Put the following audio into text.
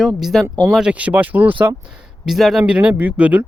Bizden onlarca kişi başvurursa bizlerden birine büyük bir ödül.